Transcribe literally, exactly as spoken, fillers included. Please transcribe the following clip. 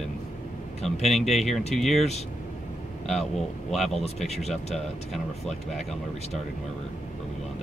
And come pinning day here in two years, uh, we'll we'll have all those pictures up to, to kind of reflect back on where we started and where we're where we wound up.